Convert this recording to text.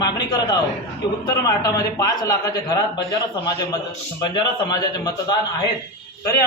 मागणी करत आहोत की उत्तर महाराष्ट्रामध्ये 5 लाखाच्या घरात बंजारा समाजाचे मतदान आहेत तरी.